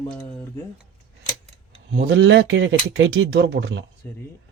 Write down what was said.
இருக்கு. முதல்ல கீழே கட்டி கைட்டி தூரம் போட்டுடணும். சரி.